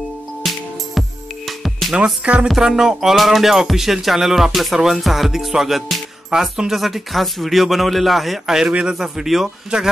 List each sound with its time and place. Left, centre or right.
0.4 s music: centre
2.4 s speech: centre